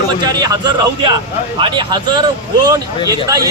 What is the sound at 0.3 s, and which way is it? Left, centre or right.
Speech, centre.